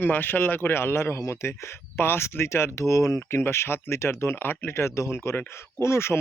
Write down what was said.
মাশাআল্লাহ করে আল্লাহর রহমতে 5 লিটার দোহন কিংবা 7 লিটার দোহন, 8 লিটার দহন করেন, কোনো।